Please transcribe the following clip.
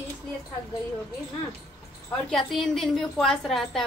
इसलिए थक गई होगी ना। और क्या 3 दिन भी उपवास रहता है।